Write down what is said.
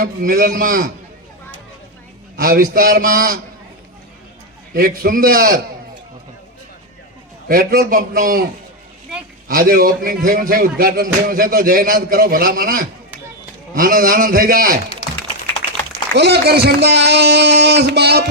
મિલનમાં આ વિસ્તારમાં એક સુંદર પેટ્રોલ પંપનું આજે ઓપનિંગ થયું છે, ઉદ્ઘાટન થયું છે. તો જયનાદ કરો ભલા માણા, આનંદ આનંદ થઈ જાય. બોલો કરશનદાસ બાપુ.